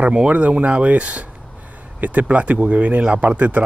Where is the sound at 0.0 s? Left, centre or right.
Right.